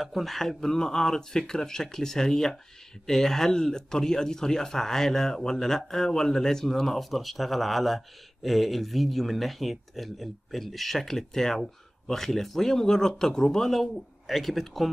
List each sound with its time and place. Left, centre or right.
0.0 s speech: centre